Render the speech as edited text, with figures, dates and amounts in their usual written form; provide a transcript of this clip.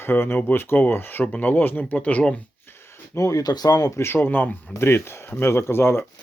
Не обов'язково, щоб наложним платежом. Ну і так само прийшов нам дріт. Ми заказали.